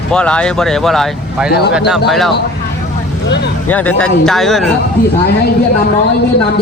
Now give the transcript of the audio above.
บ่หลายบ่ได้บ่หลายไปแล้วเวียดนามไปแล้ว ยังแต่จ่ายเงิน ที่ขายให้เวียดนามน้อยเวียดนาม